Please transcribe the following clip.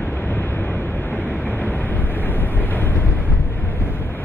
(no speech)